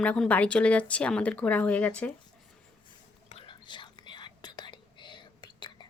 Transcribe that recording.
আমরা এখন বাড়ি চলে যাচ্ছি, আমাদের ঘোরা হয়ে গেছে। সামনে আর্য দাঁড়িয়ে, পিছনে।